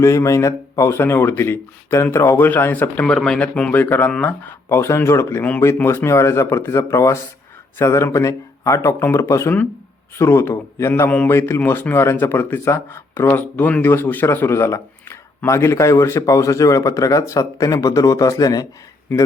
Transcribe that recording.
जुलै महिन्यात पावसाने ओढ दिली. त्यानंतर ऑगस्ट आणि सप्टेंबर महिन्यात मुंबईकरांना पावसाने झोडपले. मुंबईत मोसमी वाऱ्याचा परतीचा प्रवास साधारणपणे 8 ऑक्टोबरपासून सुरू होतो. यंदा मुंबईतील मोसमी वाऱ्यांचा परतीचा प्रवास 2 दिवस उशिरा सुरू झाला. मागील काही वर्षे पावसाच्या वेळापत्रकात सातत्याने बदल होत असल्याने.